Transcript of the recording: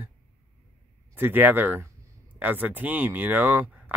together as a team, you know?